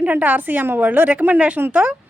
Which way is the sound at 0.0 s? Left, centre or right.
Right.